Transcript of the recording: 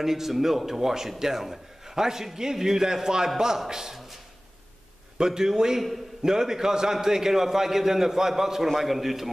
I need some milk to wash it down. I should give you that $5. But do we? No, because I'm thinking, well, if I give them the $5, what am I going to do tomorrow?